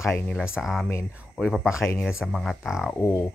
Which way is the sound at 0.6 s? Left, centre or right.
Centre.